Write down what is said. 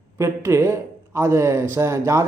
பெற்று அதை ஜாதக.